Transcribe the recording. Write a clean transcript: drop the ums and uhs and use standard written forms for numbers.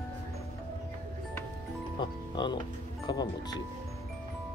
あ、カバン持ち。